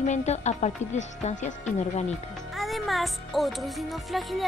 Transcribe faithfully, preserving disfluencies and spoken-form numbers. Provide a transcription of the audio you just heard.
Alimento a partir de sustancias inorgánicas. Además, otros dinoflagelados.